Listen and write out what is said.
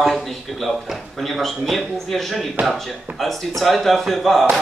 Wahrheit nicht geglaubt haben. Ponieważ nie uwierzyli prawdzie. Als die Zeit dafür war,